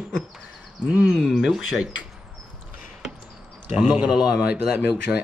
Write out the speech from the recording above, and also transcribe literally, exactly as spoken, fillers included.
Mmm, milkshake. Damn. I'm not gonna lie, mate, but that milkshake